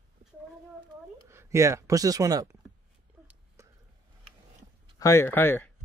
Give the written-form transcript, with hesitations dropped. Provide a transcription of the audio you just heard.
The one you were holding? Yeah, push this one up. Higher, higher.